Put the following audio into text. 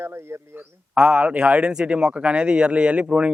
ఆ high density మొక్కకు అనేది yearly yearly pruning.